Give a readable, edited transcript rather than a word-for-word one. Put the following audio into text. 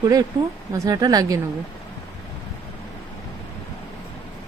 করে একটু মশলাটা লাগিয়ে নেব।